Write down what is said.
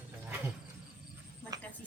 มันก็สิ